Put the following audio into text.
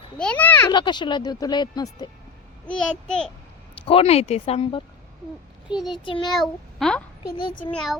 दे ना. तुला कशाला देऊ? तुला येत नसते. येते. कोण आहे ते सांग बर. फिरीची म्याऊ. हा. फिरीची म्याऊ.